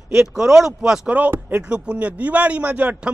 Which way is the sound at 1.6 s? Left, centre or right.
Centre.